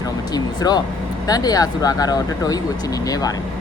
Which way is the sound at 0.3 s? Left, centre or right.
Centre.